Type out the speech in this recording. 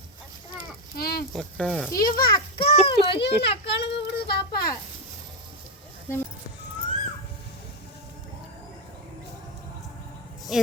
அக்கா. இவ அக்கா, உன்னை அக்கான்னு கூப்பிடுது பாப்பா.